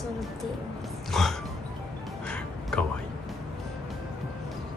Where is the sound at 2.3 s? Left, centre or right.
Centre.